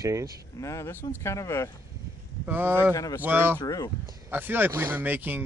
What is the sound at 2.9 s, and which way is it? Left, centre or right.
Speech, centre.